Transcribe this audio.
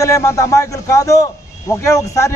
అంత అమాయకులు కాదు. ఒకే ఒకసారి.